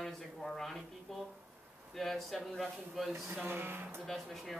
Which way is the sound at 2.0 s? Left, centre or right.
Centre.